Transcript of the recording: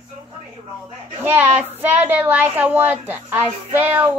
Yeah, I felt it like I want. I feel.